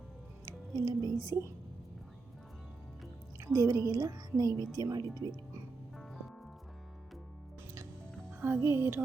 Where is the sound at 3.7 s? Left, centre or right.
Right.